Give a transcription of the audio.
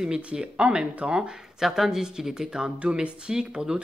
Métiers en même temps. Certains disent qu'il était un domestique, pour d'autres